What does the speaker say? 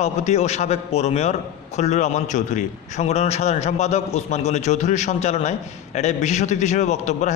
সভাপতি ও সাবেক পৌর মেয়র খলিলুর রহমান চৌধুরী। সংগঠনের সাধারণ সম্পাদক ওসমান গনি চৌধুরীর সঞ্চালনায় এটা বিশেষ অতিথি হিসেবে বক্তব্য রাখেন।